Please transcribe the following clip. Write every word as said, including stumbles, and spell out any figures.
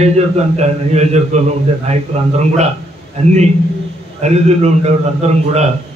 నియోజకవర్గానికి ఆ నియోజకవర్గంలో ఉండే నాయకులు అందరం కూడా, అన్ని పరిధుల్లో ఉండే వాళ్ళందరం కూడా.